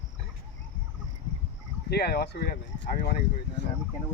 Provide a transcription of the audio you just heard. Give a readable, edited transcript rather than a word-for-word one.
ঠিক আছে, অসুবিধা নেই, আমি অনেক ধরেছি। আমি কেন?